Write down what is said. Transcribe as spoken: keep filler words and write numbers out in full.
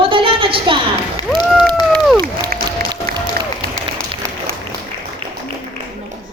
Подоляночка.